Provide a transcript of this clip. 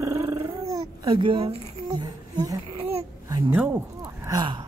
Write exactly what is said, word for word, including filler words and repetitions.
Aga. Yeah, yeah. I know.